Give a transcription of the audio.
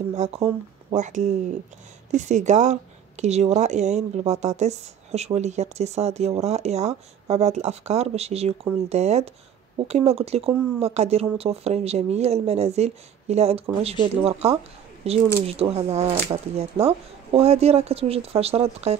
معكم واحد les cigares كيجيو رائعين بالبطاطس، حشوه اللي هي اقتصادية ورائعة مع بعض الأفكار باش يجيوكم لذاذ. وكما قلت لكم مقاديرهم متوفرين في جميع المنازل، الا عندكم غير شوية د الورقة جيو نوجدوها مع بعضياتنا. وهذه راه كتوجد في 10 دقائق.